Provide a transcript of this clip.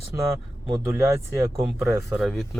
Модуляція компресора. Від